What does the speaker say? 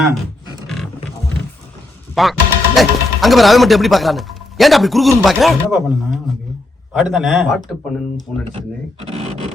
டேய், அங்க பாரு, அவன் மட்டும் எப்படி பாக்குறான்னு. ஏன்டா அப்படி குறுகுறுன்னு பாக்குற? என்னப்பா பண்ணணும் உனக்கு? பாட்டு தானே? பாட்டு பண்ணணும்னு ஃபோன் அடிச்சிருந்தேன்.